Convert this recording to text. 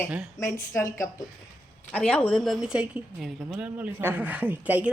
Menstrual cup അറിയാവോ ഇതെന്താന്ന് ചായിക്ക്? എനിക്കൊന്നും അറിയാൻ പാടില്ല. ചായിക്ക്.